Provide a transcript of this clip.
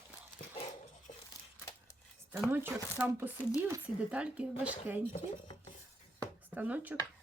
Станочок сам по собі, оці детальки важкенькі. Станочок.